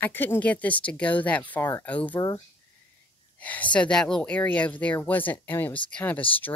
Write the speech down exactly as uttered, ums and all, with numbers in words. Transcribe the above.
I couldn't get this to go that far over. So that little area over there wasn't, I mean, it was kind of a stretch.